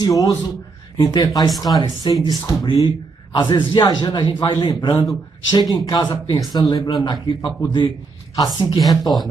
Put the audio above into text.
Ansioso em tentar esclarecer, em descobrir. Às vezes viajando a gente vai lembrando, chega em casa pensando, lembrando daquilo, para poder, assim que retornar.